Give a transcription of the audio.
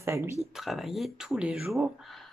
À lui, travailler tous les jours.